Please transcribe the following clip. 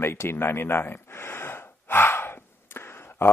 1899.